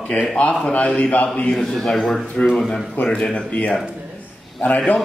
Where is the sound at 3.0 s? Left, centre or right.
Left.